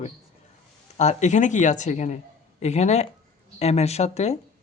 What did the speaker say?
আর এখানে কি আছে? এখানে এম এর সাথে।